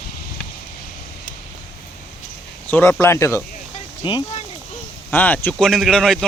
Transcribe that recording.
Solar plant ಇದು. ಹಾಂ, ಚಿಕ್ಕೊಂಡಿಂದ ಗಿಡನೂ ಐತೆ.